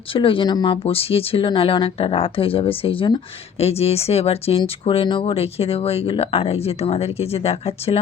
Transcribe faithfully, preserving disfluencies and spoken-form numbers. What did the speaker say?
ছিল, ওই জন্য মা বসিয়েছিল, নাহলে অনেকটা রাত হয়ে যাবে সেই জন্য। এই যে এসে এবার চেঞ্জ করে নেবো, রেখে দেবো এইগুলো। আর এই যে তোমাদেরকে যে দেখাচ্ছিলাম।